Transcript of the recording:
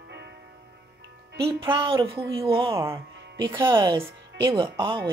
Be proud of who you are, because it will always.